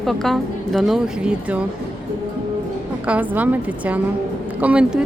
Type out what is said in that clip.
Пока, до нових відео. Пока, з вами Тетяна. Коментуйте.